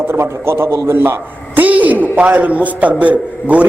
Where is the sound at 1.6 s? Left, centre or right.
Right.